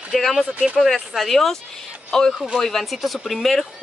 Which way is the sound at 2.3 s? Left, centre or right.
Centre.